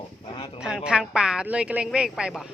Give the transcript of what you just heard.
ทางป่าเลยกระเลงเวกไปบ่